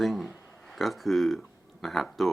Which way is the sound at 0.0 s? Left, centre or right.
Centre.